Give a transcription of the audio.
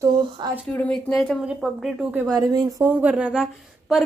तो आज की वीडियो में इतना ही था। मुझे पबडी 2 के बारे में इन्फॉर्म करना था, पर।